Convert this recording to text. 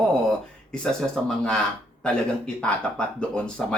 Isa siya sa mga talagang itatapat doon sa